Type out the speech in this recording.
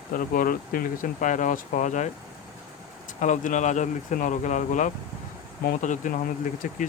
তারপর তিনি লিখেছেন পায়ের আওয়াজ পাওয়া যায়। আলাউদ্দিন আল আজাদ লিখছেন নরকে লাল গোলাপ। মমতাজউদ্দিন আহমেদ লিখেছে কি।